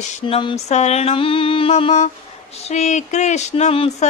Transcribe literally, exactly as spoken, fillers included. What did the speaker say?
कृष्णं शरणं मम, श्रीकृष्णं।